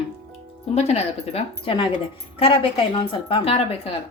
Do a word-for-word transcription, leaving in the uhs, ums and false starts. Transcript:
ತುಂಬ ಚೆನ್ನಾಗಿದೆ ಪ್ರತಿಭಾ. ಚೆನ್ನಾಗಿದೆ. ಖಾರ ಬೇಕಾ ಇನ್ನೊಂದು ಸ್ವಲ್ಪ? ಖಾರ ಬೇಕಾಗಲ್ಲ.